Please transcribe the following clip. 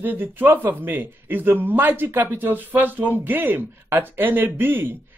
The 12th of May is the mighty Capitals' first home game at NAB.